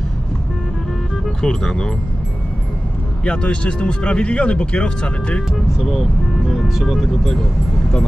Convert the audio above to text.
Kurna, no. Ja to jeszcze jestem usprawiedliwiony, bo kierowca, ale ty? Sebo, no, trzeba tego kapitana.